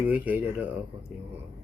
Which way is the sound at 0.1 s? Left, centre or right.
Centre.